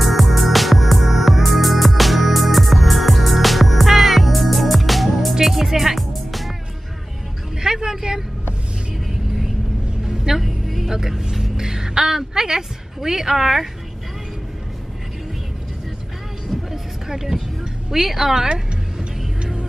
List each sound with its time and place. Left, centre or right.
0.0 s music: centre
7.6 s vehicle: centre
10.0 s music: centre
11.0 s vehicle: centre
11.5 s a sound: centre
16.7 s vehicle: centre
17.8 s speech: centre
18.5 s music: right